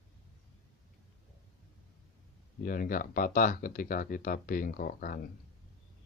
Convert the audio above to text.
Biar nggak patah ketika kita bengkokkan.